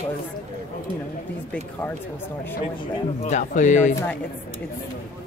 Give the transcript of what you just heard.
Because, you know, these big cards will start showing them. Definitely. You know, it's not, it's.